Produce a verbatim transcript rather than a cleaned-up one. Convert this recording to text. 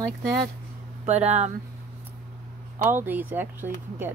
Like that. But um, Aldi's actually you can get.